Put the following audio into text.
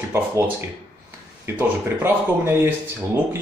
По-флотски. И тоже приправка у меня есть, лук.